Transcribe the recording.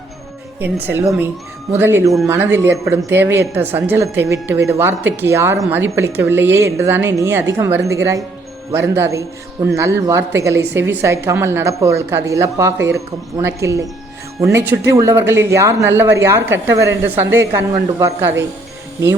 என் செல்வமே, முதலில் உன் மனதில் ஏற்படும் தேவையற்ற சஞ்சலத்தை விட்டுவிடு. வார்த்தைக்கு யாரும் மதிப்பளிக்கவில்லையே என்றுதானே நீ அதிகம் வருந்துகிறாய். வருந்தாதே. உன் நல் வார்த்தைகளை செவி சாய்க்காமல் நடப்பவர்களுக்கு அது இழப்பாக இருக்கும், உனக்கில்லை. உன்னை சுற்றி உள்ளவர்களில் யார் நல்லவர் யார் கெட்டவர் என்று சந்தேக கண் கொண்டு பார்க்காதே. நீ.